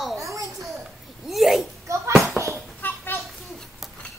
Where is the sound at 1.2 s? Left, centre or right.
Centre.